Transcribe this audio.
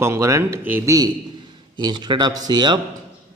Congruent AB. Instead of CF.